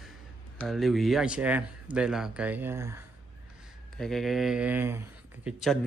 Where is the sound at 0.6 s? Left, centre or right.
Centre.